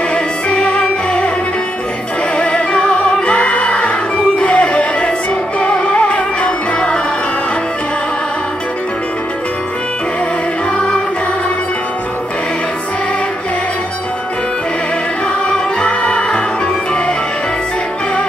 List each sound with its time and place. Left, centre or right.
0.1 s music: left
2.3 s music: left
15.8 s music: left